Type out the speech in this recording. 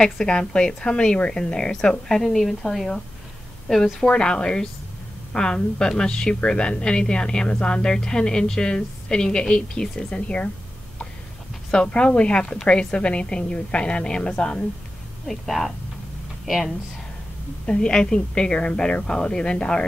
Hexagon plates, how many were in there? So I didn't even tell you. It was $4, but much cheaper than anything on Amazon. They're 10 inches and you get 8 pieces in here. So probably half the price of anything you would find on Amazon like that. And I think bigger and better quality than Dollar.